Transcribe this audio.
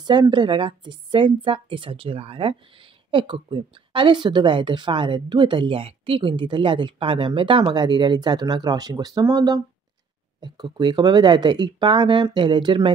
Sempre ragazzi senza esagerare. Ecco qui. Adesso dovete fare due taglietti, quindi tagliate il pane a metà, magari realizzate una croce in questo modo. Ecco qui, come vedete il pane è leggermente